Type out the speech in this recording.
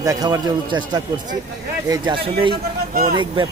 দেখাবার জন্য চেষ্টা করছি। এই যে আসলেই অনেক।